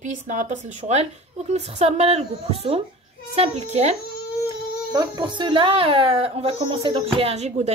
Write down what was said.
Épices neɣ aṭas n lecɣal, ur ken-nessexṣar ara le goût n uksum. Simple kan. Donc pour cela, on va commencer. Donc j'ai un gigot.